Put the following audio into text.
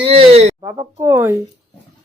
বাবা কই?